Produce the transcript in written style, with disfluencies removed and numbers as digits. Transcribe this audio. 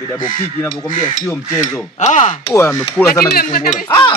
Double kick inapokuambia sio mchezo. Ah. Huwa amekula sana kisungura. Ah.